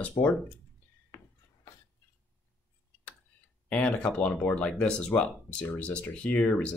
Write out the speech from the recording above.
This board, and a couple on a board like this as well. You see a resistor here, resistor.